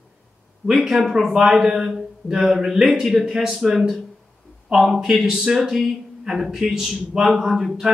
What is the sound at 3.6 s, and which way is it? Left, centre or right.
Speech, centre.